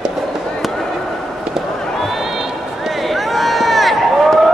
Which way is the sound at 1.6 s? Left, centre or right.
Centre.